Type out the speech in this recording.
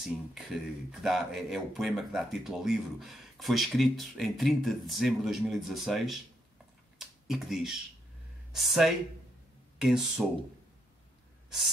Assim, que dá, é o poema que dá título ao livro, que foi escrito em 30 de dezembro de 2016 e que diz: Sei quem sou.